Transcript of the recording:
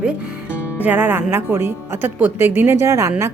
যারা রান্না করি, অর্থাৎ প্রত্যেক দিনে যারা রান্না।